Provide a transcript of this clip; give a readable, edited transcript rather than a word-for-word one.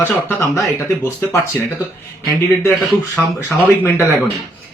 অর্থাৎ আমরা এটাতে বসতে পারছি না। এটা তো ক্যান্ডিডেটদের একটা খুব স্বাভাবিক মেন্টাল অ্যাগনি।